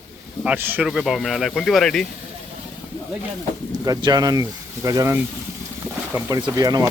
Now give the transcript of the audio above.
800 रुपये भाव मिळाला आहे. कोणती व्हरायटी? गजानन. गजानन कंपनीचं बियाणं.